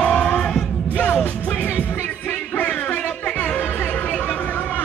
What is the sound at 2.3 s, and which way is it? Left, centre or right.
Music, left.